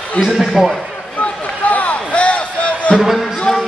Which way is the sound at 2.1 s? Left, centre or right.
Left.